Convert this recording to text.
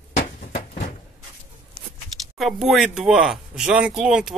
Мухобой 2. Жан-Клод.